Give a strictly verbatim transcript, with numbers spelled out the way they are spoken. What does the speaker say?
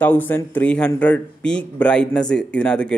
Thousand three hundred peak brightness ഇതിനകത്ത്.